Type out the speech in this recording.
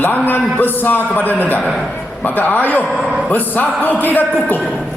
Kehilangan besar kepada negara. Maka ayuh bersatu kita kukuh.